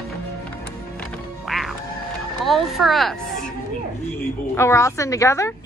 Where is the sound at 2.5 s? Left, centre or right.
Centre.